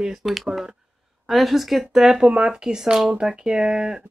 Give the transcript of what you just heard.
Nie jest mój kolor. Ale wszystkie te pomadki są takie.